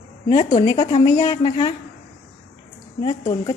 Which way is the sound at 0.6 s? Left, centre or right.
Centre.